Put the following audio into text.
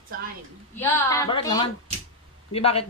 Time. Yeah. Bakit naman? Hindi, bakit?